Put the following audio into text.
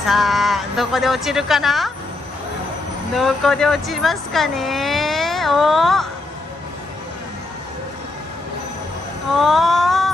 さあ、どこで落ちるかな。どこで落ちますかね。おーおー。